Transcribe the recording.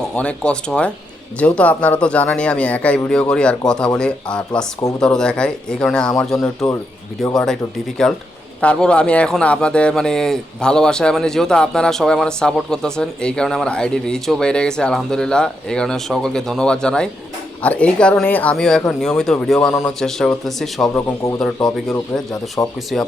অনেক কষ্ট হয়। যেহেতু আপনারা তো জানানই আমি একাই ভিডিও করি আর কথা বলি আর প্লাস কবুতরও দেখাই, এই কারণে আমার জন্য একটু ভিডিও করাটা একটু ডিফিকাল্ট। তারপর আমি এখন আপনাদের মানে ভালোবাসায়, মানে যেহেতু আপনারা সবাই আমার সাপোর্ট করতেছেন, এই কারণে আমার আইডি রিচও বেড়ে গেছে আলহামদুলিল্লাহ। এই কারণে সকলকে ধন্যবাদ জানাই। আর এই কারণেই আমিও এখন নিয়মিত ভিডিও বানানোর চেষ্টা করতেছি সব রকম কবুতরের টপিকের উপরে, যাতে সব কিছুই।